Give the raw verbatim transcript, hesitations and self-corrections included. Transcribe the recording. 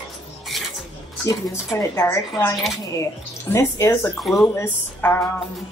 You can just put it directly on your head. And this is a glueless um,